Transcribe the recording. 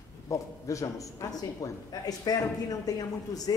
Bom, vejamos. Ah, sim. O poema. Espero que não tenha muitos.